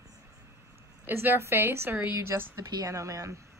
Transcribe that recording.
Is there a face, or are you just the piano man?